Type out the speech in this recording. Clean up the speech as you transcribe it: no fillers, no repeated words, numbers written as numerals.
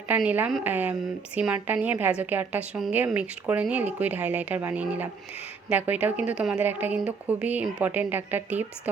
নিলাম, শিমারটা নিয়ে ভ্যাজো কেয়ারটার সঙ্গে মিক্সড করে নিয়ে লিকুইড হাইলাইটার বানিয়ে নিলাম। দেখো, এটাও কিন্তু তোমাদের একটা কিন্তু খুবই ইম্পর্টেন্ট একটা টিপস।